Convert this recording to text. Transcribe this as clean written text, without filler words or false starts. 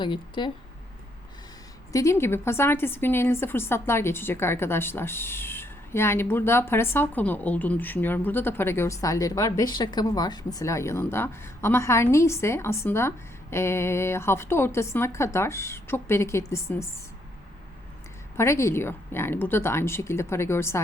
Gitti. Dediğim gibi pazartesi günü elinize fırsatlar geçecek arkadaşlar. Yani burada parasal konu olduğunu düşünüyorum. Burada da para görselleri var. 5 rakamı var mesela yanında. Ama her neyse aslında hafta ortasına kadar çok bereketlisiniz. Para geliyor. Yani burada da aynı şekilde para görsel.